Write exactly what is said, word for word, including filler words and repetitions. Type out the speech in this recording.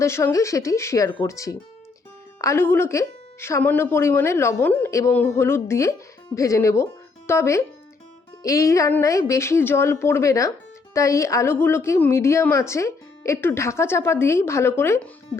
সঙ্গে সেটি শেয়ার করছি। আলুগুলোকে সামান্য পরিমাণে লবণ এবং হলুদ দিয়ে ভেজে নেব। তবে এই রান্নায় বেশি জল পড়বে না, তাই আলুগুলোকে মিডিয়াম আঁচে একটু ঢাকা চাপা দিয়েই ভালো করে।